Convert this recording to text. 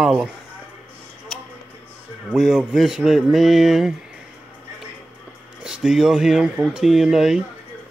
Will Vince McMahon steal him from TNA?